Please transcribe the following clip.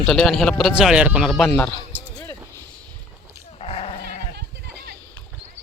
आणि ह्याला परत जाळे अडकवणार, बांधणार.